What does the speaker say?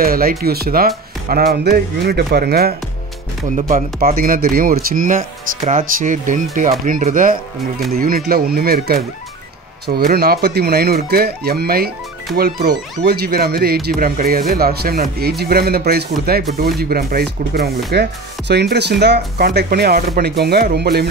Light use தான். ஆனால் வந்து யூனிட்டை பாருங்கள், வந்து பார்த்தீங்கன்னா தெரியும், ஒரு சின்ன ஸ்க்ராட்சு டென்ட்டு அப்படின்றத உங்களுக்கு இந்த யூனிட்டில் ஒன்றுமே இருக்காது. ஸோ வெறும் 43,500க்கு Mi 12 Pro 12 GB RAM, இது 8 GB RAM கிடையாது. லாஸ்ட் டைம் நான் 8 GB RAM இந்த ப்ரைஸ் கொடுத்தேன், இப்போ 12 GB RAM price கொடுக்குறேன் உங்களுக்கு. ஸோ இன்ட்ரெஸ்ட் இருந்தால் காண்டாக்ட் பண்ணி ஆர்டர் பண்ணிக்கோங்க. ரொம்ப லிமிட்.